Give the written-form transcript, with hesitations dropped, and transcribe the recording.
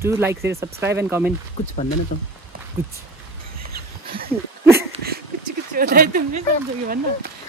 Do like, share, subscribe and comment. कुछ भन्दैन त कुछ। कुछ कुछ होता है, तुम भी समझोगे भन्न।